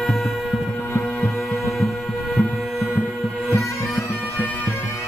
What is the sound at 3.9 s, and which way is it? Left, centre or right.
Bagpipes, left.